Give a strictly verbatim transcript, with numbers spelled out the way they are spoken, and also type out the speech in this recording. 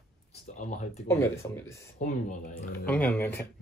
ちょっとあんま入ってこない。本名です、本名です。本名なんや。本名、本名。